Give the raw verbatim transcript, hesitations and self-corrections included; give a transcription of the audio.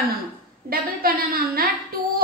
பண்ணணும். டபுள் பண்ணணும்னா டூ.